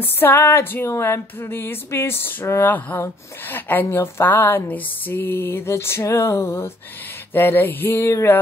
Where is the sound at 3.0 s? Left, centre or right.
Left.